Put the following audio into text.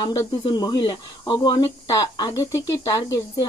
আমরা দুজন মহিলা, অগো অনেক আগে থেকে টার্গেট যে।